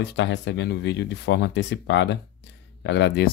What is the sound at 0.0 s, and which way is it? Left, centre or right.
Speech, left.